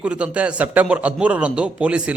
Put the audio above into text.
ಕುರಿತಂತೆ September 13ರಂದು police.